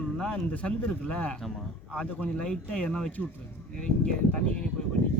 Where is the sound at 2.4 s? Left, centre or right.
Centre.